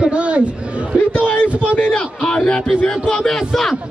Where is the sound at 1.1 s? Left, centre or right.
Left.